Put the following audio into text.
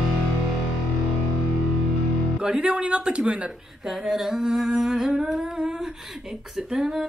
ガリレオになった気分になる。タララララ X タラ。